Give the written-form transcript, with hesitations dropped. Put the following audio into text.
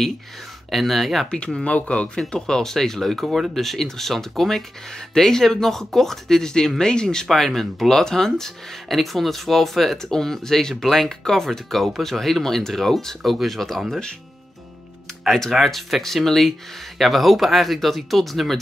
En ja, Peach Momoko, ik vind het toch wel steeds leuker worden. Dus interessante comic. Deze heb ik nog gekocht. Dit is de Amazing Spider-Man Blood Hunt. En ik vond het vooral vet om deze blank cover te kopen. Zo helemaal in het rood. Ook eens wat anders. Uiteraard facsimile. Ja, we hopen eigenlijk dat hij tot nummer